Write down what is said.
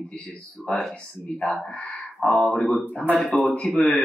되실 수가 있습니다. 그리고 한 가지 또 팁을.